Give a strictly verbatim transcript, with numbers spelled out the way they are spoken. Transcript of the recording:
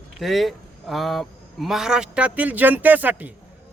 ते अ, महाराष्ट्रातील जनतेसाठी.